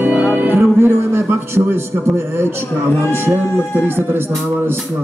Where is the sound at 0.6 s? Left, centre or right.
Right.